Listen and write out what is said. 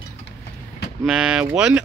My one